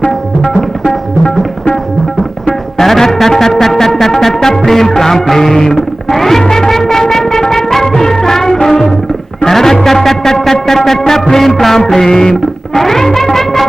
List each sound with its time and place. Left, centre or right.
2.7 s music: centre